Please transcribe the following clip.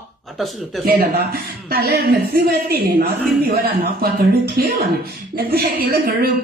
တၢ်စံၣ်စိၤတဲစိၤ တၢ်လၢနသုဝဲသ့ၣ်န့ၣ်နီၤ သုမ့ၢ်ဝဲဒၣ်နီၤ ပှၤကရၢချၢလီၤန့ၣ် နသုဟဲက့ၤလၢကရၢပ